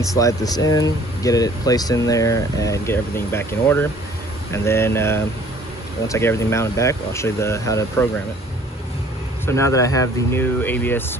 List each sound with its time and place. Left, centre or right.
0.0 s speech: centre
9.5 s speech: centre